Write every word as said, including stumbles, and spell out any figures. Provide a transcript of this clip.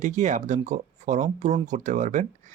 গিয়ে আবেদন ফর্ম পূরণ করতে পারবেন।